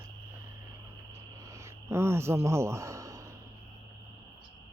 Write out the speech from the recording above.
Ай, замало.